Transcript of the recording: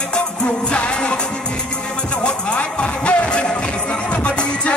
ต้องภูมิใจที่มีอยู่ในมันจะหดหายไป มันก็ดีใจ